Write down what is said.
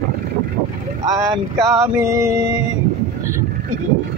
I'm coming.